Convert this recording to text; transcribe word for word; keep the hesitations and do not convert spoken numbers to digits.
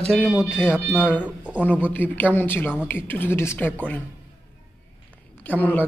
সার্জারির মধ্যে আপনার অনুভূতি কেমন ছিল, আমাকে একটু যদি ডিসক্রাইব করেন, কেমন লাগলো?